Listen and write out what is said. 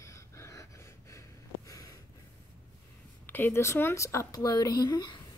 Okay, this one's uploading.